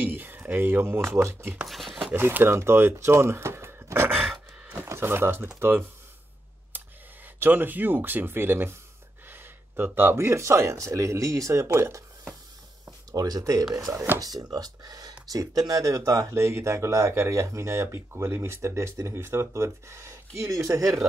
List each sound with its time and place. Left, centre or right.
0.0 s speech: right
1.7 s speech: centre
2.1 s speech: right
6.7 s a sound: right
7.3 s speech: right
12.8 s a sound: right
13.9 s speech: right
14.2 s speech: right